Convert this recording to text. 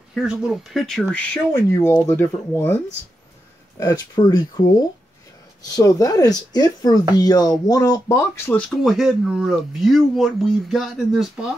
Here's a little picture showing you all the different ones. That's pretty cool. So that is it for the OneUp box. Let's go ahead and review what we've got in this box.